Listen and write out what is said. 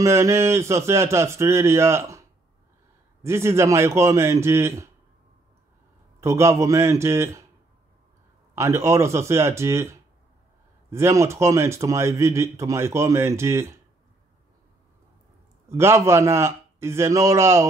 Many society Australia. This is my comment to government and all society. Them to comment to my video, to my comment. Governor is no allow.